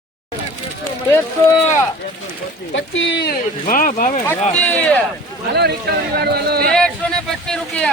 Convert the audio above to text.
1325. વાહ ભાવે વાહ. 25, 1325 રૂપિયા.